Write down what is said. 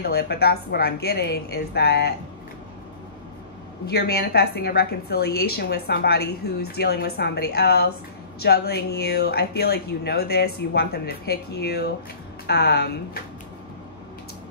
It, but that's what I'm getting, is that you're manifesting a reconciliation with somebody who's dealing with somebody else, juggling you. I feel like you know this. You want them to pick you.